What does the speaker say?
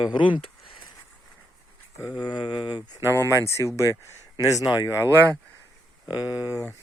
Ґрунт на момент сівби, не знаю, але.